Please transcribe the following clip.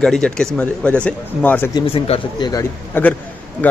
गाड़ी झटके से वजह से मार सकती है, मिसिंग कर सकती है गाड़ी। अगर।